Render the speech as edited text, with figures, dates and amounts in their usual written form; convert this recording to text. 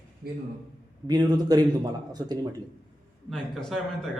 बिनविरोध. बिनविरोध करीन तुम्हाला, असं त्यांनी म्हटले. नाही, कसं आहे माहिती आहे का?